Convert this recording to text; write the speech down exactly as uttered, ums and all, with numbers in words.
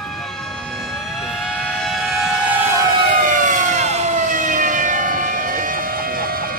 (no speech)